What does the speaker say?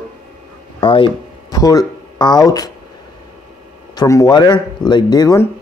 I pull out from water like this one.